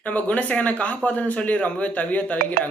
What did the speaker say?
நம்ம குணசேகரனை காப்பாத்தணும்னு சொல்லி ரொம்பவே தவிக்கிறாங்க.